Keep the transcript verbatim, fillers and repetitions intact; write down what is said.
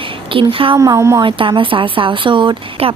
กินข้าวเมาส์มอยตามภาษาสาวโสดกับ